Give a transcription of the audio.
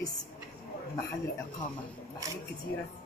باسم، بمحل الإقامة، بحاجات كتيرة.